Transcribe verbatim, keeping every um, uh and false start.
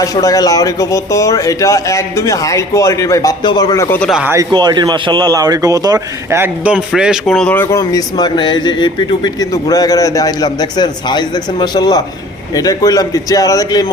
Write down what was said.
পাঁচশো টাকা লাহোরি কবুতর। এটা একদমই হাই কোয়ালিটির ভাই, ভাবতেও পারবেন না কতটা হাই কোয়ালিটির মার্শাল্লাহ। লাহোরি কবুতর একদম ফ্রেশ, কোনো ধরনের কোনো মিসমার্ক নেই। এই যে এপিট উপিট কিন্তু ঘুরায় ঘুরায় দেখাই দিলাম, দেখছেন সাইজ, দেখছেন মার্শাল্লাহ। এটা কইলাম কি, চেহারা দেখলেই।